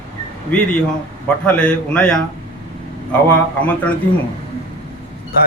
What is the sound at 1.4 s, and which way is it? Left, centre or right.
Speech, centre.